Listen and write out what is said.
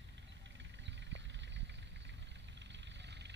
(no speech)